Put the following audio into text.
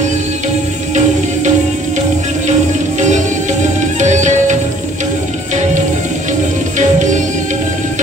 (no speech)